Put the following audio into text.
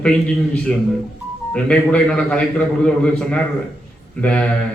painting விஷயங்கள் ரெண்டே கூட என்னோட கதைக்கிற பொழுது ஒருத்தர் சொன்னார், இந்த